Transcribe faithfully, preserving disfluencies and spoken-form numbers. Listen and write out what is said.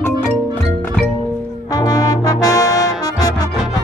(no speech)